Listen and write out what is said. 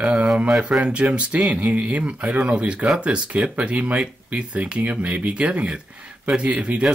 My friend Jim Steene, he I don't know if he's got this kit, but he might be thinking of maybe getting it. But if he doesn't.